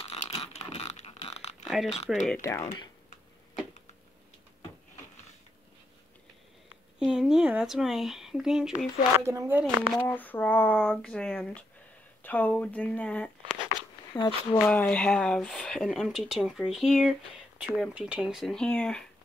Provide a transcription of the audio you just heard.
I just spray it down. And yeah, that's my green tree frog, and I'm getting more frogs and toads and that. That's why I have an empty tank right here, two empty tanks in here.